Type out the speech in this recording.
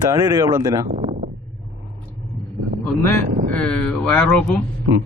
താഴെ കേബിൾ എന്തിനാ? ഒന്ന് വയർ റോപ്പും.